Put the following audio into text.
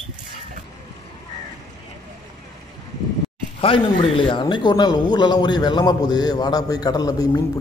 Hi நண்பர்களே, அன்னைக்கு ஒரு நாள் ஊர்லலாம் ஒரே வெள்ளமாக போகுது. வாடா போய் கடலில் போய் மீன்.